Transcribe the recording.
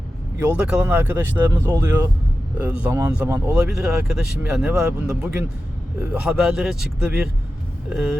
Yolda kalan arkadaşlarımız oluyor zaman zaman. Olabilir arkadaşım ya, ne var bunda? Bugün haberlere çıktı bir